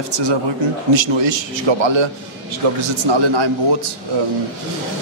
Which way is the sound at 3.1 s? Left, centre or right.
Right.